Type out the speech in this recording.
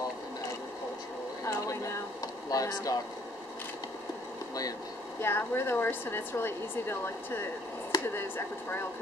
In agricultural and Oh, I know. Livestock land. Yeah, we're the worst, and it's really easy to look to those equatorial